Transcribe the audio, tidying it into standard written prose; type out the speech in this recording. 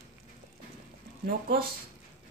Nukos.